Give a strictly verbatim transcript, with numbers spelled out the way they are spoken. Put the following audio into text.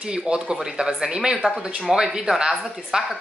Ti odgovori da vas zanimaju, tako da ćemo ovaj video nazvati svakako.